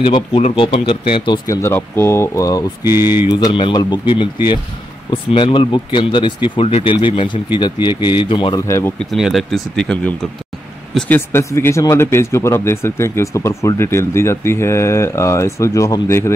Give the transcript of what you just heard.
जब आप कूलर को ओपन करते हैं तो उसके अंदर आपको उसकी user manual book भी मिलती है। उस मैनुअल बुक के अंदर इसकी फुल डिटेल भी मेंशन की जाती है कि ये जो मॉडल है वो कितनी इलेक्ट्रिसिटी कंज्यूम करता है। इसके स्पेसिफिकेशन वाले पेज के ऊपर आप देख सकते हैं कि उसके ऊपर फुल डिटेल दी जाती है। इस वक्त जो हम देख रहे